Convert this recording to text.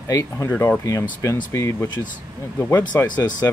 800 RPM spin speed, which is, the website says